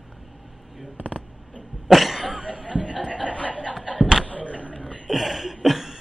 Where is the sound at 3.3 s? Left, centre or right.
Left.